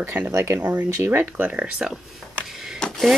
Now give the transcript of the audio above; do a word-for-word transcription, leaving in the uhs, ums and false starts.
Kind of like an orangey red glitter. So there.